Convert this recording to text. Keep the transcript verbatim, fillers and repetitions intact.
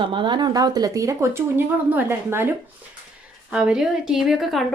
സമാധാനം ഉണ്ടാവത്തില്ല. തീരെ കൊച്ചു കുഞ്ഞുങ്ങളൊന്നുമല്ല, എന്നാലും അവർ ടി വി ഒക്കെ കണ്ടു.